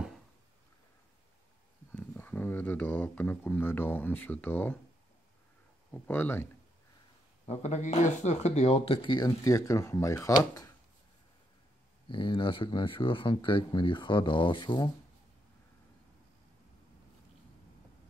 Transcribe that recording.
Nou weer daar kan ek hom nou daar insit daar op daai lyn. Nou kan ek die eerste gedeeltetjie inteken vir my gat. En as ek nou so gaan kyk met die gat daarso.